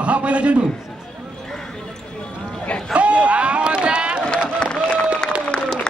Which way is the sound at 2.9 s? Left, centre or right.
Right.